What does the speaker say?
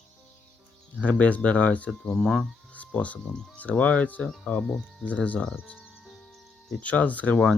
Гриби збираються двома способами: зриваються або зрізаються. Під час зривання.